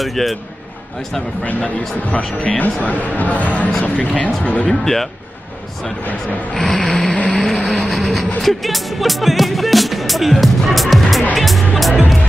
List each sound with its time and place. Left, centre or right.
0.0 s speech: centre
1.4 s a man's voice: left
4.6 s speech: centre
6.6 s speech: centre
7.2 s vehicle: left
7.4 s speech: centre
7.8 s a sound: centre
8.4 s speech: centre
11.3 s music: centre